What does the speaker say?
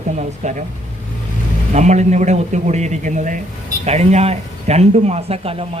നമസ്കാരം. നമ്മളിന്നിവിടെ ഒത്തുകൂടിയിരിക്കുന്നത് കഴിഞ്ഞ 2 മാസക്കാലമായി.